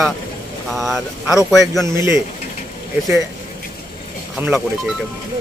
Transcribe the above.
আর আরও কয়েকজন মিলে এসে হামলা করেছে। এটা।